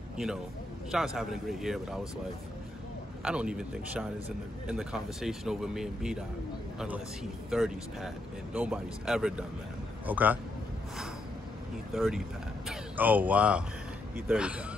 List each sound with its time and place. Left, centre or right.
0.9 s speech: centre
3.2 s speech: centre
7.5 s speech: centre
11.9 s speech: centre